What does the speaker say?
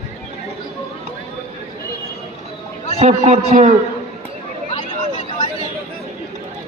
Save করছে।